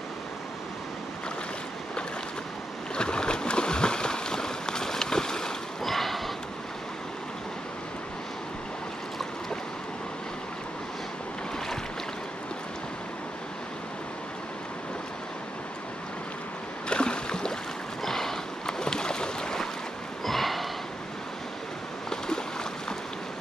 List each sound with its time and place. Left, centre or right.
3.0 s boat: left
5.9 s a sound: centre
16.9 s boat: left
20.2 s sniff: centre